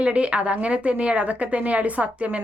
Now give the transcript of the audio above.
ഇല്ലടി, അതങ്ങനെ തന്നെയാണ്, അതൊക്കെ തന്നെയാണ് സത്യം.